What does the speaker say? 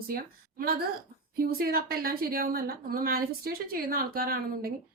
ചെയ്യാം. നമ്മളത് യൂസ് ചെയ്തപ്പം എല്ലാം ശരിയാവുന്നല്ല. നമ്മൾ മാനിഫെസ്റ്റേഷൻ ചെയ്യുന്ന ആൾക്കാരാണെന്നുണ്ടെങ്കിൽ.